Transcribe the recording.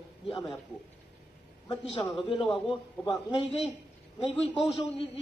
Nyi amai apu. Mat nyi shanga ka ve lo wa ko, oba ngai gai, ngai gui bau shou nyi.